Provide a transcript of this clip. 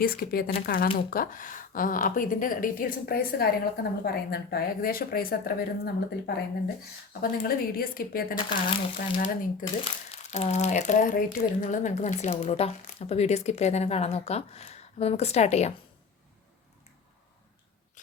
Skip ചെയ്യാതെ തന്നെ കാണാൻ നോക്കുക. അപ്പോൾ ഇതിന്റെ ഡീറ്റെയിൽസും പ്രൈസ് കാര്യങ്ങളൊക്കെ നമ്മൾ പറയുന്നുണ്ട് കേട്ടോ. ഏകദേശം പ്രൈസ് എത്ര വരുമെന്ന് നമ്മളിതിൽ പറയുന്നുണ്ട്. അപ്പോൾ നിങ്ങൾ വീഡിയോ സ്കിപ്പ് ചെയ്യാതെ തന്നെ കാണാൻ നോക്കുക. എന്നാലേ നിങ്ങൾക്കിത് എത്ര റേറ്റ് വരുന്നുള്ളത് നിങ്ങൾക്ക് മനസ്സിലാവുള്ളൂ കേട്ടോ. അപ്പോൾ വീഡിയോ സ്കിപ്പ് ചെയ്യാതെ തന്നെ കാണാൻ നോക്കാം. അപ്പോൾ നമുക്ക് സ്റ്റാർട്ട് ചെയ്യാം.